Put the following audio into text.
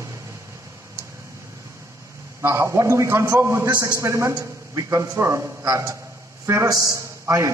Now, what do we confirm with this experiment? We confirm that ferrous iron.